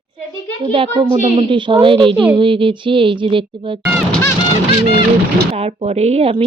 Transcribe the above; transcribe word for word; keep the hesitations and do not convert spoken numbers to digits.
তো দেখো, মোটামুটি সবাই রেডি হয়ে গেছি, এই যে দেখতে পাচ্ছ রেডি হয়ে গেছি। তারপরেই আমি।